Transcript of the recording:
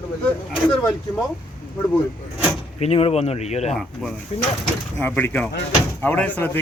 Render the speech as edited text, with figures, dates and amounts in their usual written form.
ഇതൊരു വലിക്കുമ്പോൾ ഇങ്ങോട്ട് പോരും. പിന്നെ ഇങ്ങോട്ട് വന്നോണ്ടിരിക്കും അല്ലേ? പിന്നെ പിടിക്കണം. അവിടെ ശ്രദ്ധിക്കണം.